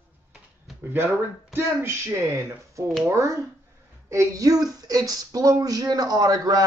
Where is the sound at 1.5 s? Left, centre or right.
Right.